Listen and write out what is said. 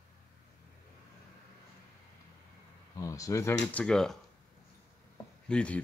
所以它这个立体。